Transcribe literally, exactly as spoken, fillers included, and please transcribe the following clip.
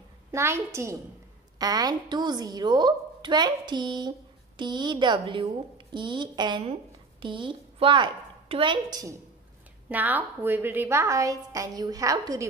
nineteen and two zero twenty. T W E N T Y twenty. Now we will revise and you have to revise.